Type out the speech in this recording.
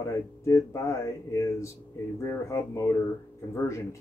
What I did buy is a rear hub motor conversion.